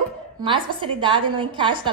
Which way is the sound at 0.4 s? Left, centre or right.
Centre.